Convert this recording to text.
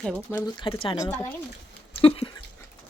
খাইবো, মানে দুধ খাইতে চায় না ওরকম।